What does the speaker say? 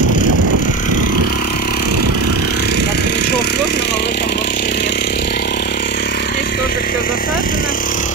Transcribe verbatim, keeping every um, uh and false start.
Так что ничего сложного в этом вообще нет. Здесь тоже все засажено.